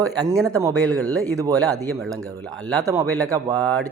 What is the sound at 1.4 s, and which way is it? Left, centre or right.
A man's voice, centre.